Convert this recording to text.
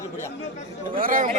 வராங்க.